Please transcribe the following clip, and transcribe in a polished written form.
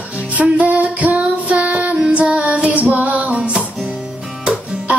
From the confines of these walls.